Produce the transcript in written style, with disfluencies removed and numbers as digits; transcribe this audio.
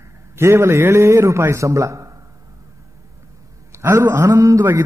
ಕೇವಲ 7 ರೂಪಾಯಿ ಸಂಬಳ, ಆದರೂ ಆನಂದವಾಗಿ.